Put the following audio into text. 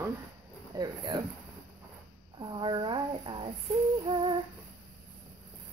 There we go. All right, I see her.